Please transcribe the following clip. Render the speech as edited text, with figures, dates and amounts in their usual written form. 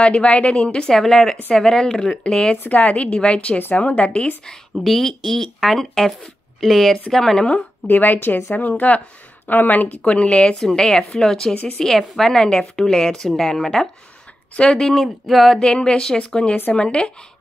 Divided into several లేయర్స్గా అది divide చేసాము. That is DE and F లేయర్స్గా మనము డివైడ్ చేసాము. ఇంకా మనకి కొన్ని లేయర్స్ ఉంటాయి. ఎఫ్లో వచ్చేసి F1 and F2 layers ఉంటాయి అన్నమాట. సో దీన్ని దేని బేస్ చేసుకొని చేస్తామంటే